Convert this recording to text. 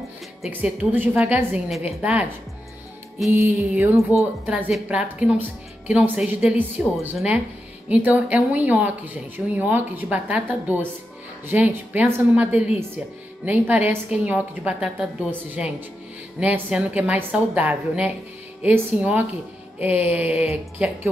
Tem que ser tudo devagarzinho, não é verdade? E eu não vou trazer prato que não seja delicioso, né? Então, é um nhoque, gente, um nhoque de batata doce. Gente, pensa numa delícia. Nem parece que é nhoque de batata doce, gente, né? Sendo que é mais saudável, né? Esse nhoque que eu